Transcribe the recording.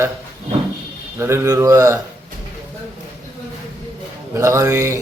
ನಡೆಯಲಿರುವ ಬೆಳಗಾವಿ.